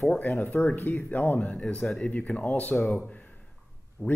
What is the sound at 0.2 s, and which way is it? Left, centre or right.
Speech, left.